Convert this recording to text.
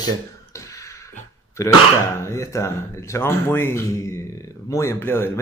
Pero ahí está, ahí está. El chabón muy, muy empleado del